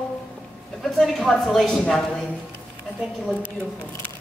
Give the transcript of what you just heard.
If it's any consolation, Natalie, I think you look beautiful.